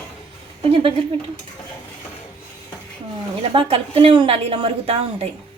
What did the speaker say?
కొంచెం దగ్గర పెట్టు. ఇలా బాగా కలుపుతూనే ఉండాలి, ఇలా మరుగుతూ ఉంటాయి.